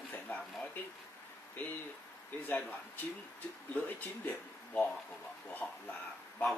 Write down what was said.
Thể nào nói cái giai đoạn lưỡi 9 điểm bò của họ là bao.